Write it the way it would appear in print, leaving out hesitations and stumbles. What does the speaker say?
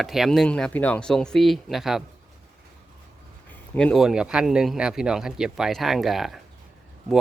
แถมหนึ่งนะพี่น้องส่งฟรีนะครับ เงินโอนกับ1,000นะครับพี่น้องคันเก็บปลายทางกับ